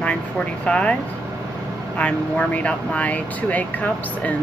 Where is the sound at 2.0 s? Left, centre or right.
Centre.